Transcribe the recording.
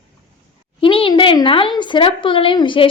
இனி இன்றைய நாளின் சிறப்புகளையும்.